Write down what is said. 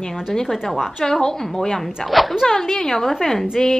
應啦。總之佢就話最好唔好飲酒。咁所以呢樣嘢我覺得非常之。